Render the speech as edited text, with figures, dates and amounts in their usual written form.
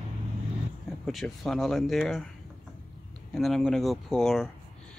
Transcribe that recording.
I put your funnel in there, and then I'm gonna go pour.